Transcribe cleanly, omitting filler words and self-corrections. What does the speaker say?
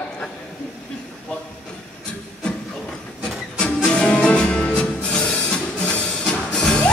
(no speech)